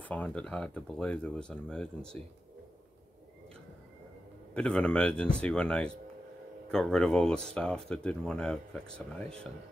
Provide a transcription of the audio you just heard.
Find it hard to believe there was an emergency. Bit of an emergency when they got rid of all the staff that didn't want to have vaccination.